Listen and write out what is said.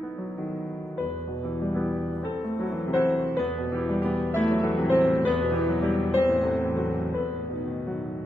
(no speech)